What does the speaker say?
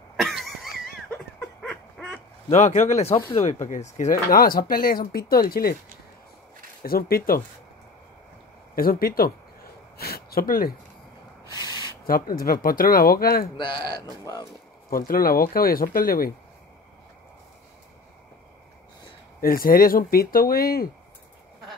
No, quiero que le soples, güey, para que no, sóplale, es un pito el chile. Es un pito. Es un pito. Sóplale. Póntelo en la boca. Nah, no mames. Póntelo en la boca, güey, sóplale, güey. En serio, es un pito, güey.